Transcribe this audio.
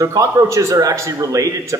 So cockroaches are actually related to